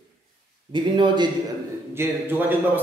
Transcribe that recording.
বিভিন্ন যে যোগাযোগ ব্যবস্থা।